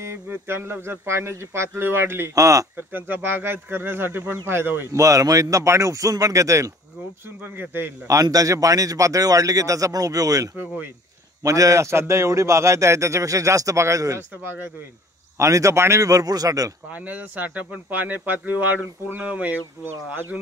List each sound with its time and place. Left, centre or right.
0.0 s speech: right
2.3 s a man's voice: right
2.9 s speech: right
4.9 s a man's voice: right
7.4 s speech: right
8.1 s a man's voice: right
15.3 s a man's voice: right
16.1 s speech: right
16.9 s speech: right
19.8 s speech: right